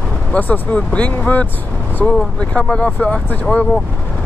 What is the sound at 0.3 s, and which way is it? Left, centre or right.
Speech, left.